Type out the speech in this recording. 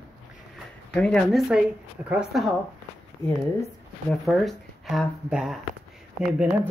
Coming down this way, across the hall, is the first half bath. They've been up.